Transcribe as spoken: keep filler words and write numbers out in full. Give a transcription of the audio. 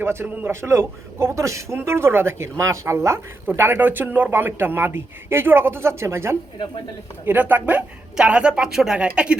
পাচ্ছেন বন্ধুরা, আসলেও কবুতরের সৌন্দর্যটা দেখেন মাশাআল্লাহ। তো ডানেটা হচ্ছে নর, বামেরটা মাদি। এই জোড়া কত চাচ্ছেন ভাইজান? এটা থাকবে চার হাজার পাঁচশো টাকায় একই।